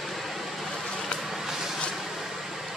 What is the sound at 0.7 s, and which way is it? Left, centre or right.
Vehicle, centre.